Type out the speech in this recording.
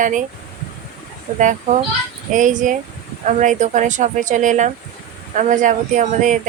জানি। তো দেখো, এই যে আমরা এই দোকানে শপে চলে এলাম। আমরা যাবতীয় আমাদের।